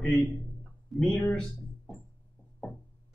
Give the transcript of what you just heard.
8 meters.